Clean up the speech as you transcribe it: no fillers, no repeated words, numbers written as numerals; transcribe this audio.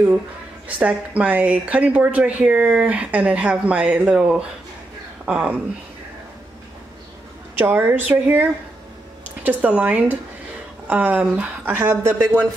Stack my cutting boards right here and then have my little jars right here, just aligned. I have the big one.